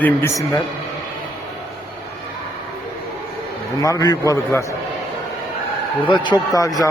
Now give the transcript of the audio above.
Bilsinler. Bunlar büyük balıklar. Burada çok daha güzel.